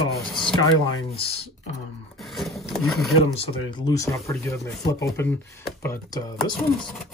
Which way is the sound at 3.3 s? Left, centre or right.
Centre.